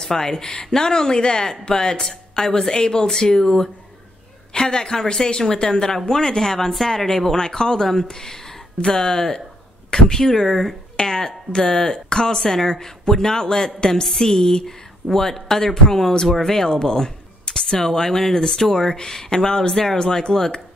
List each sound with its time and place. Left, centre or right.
0.0 s a woman's voice: centre
11.0 s speech: centre
12.4 s a man's voice: centre
17.8 s a man's voice: centre